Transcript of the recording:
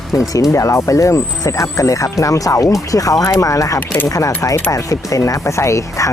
1 ชิ้นเดี๋ยวเราไปเริ่ม set up กันเลยครับนำเสาที่เขาให้มานะครับ เป็นขนาดไซส์ 80 เซนนะ ไปใส่ถัง